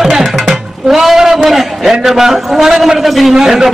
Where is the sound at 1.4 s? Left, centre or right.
Centre.